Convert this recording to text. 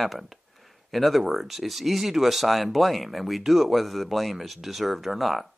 Happened. In other words, it's easy to assign blame, and we do it whether the blame is deserved or not.